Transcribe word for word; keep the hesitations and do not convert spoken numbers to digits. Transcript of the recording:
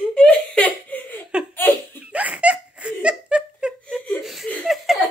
Eight.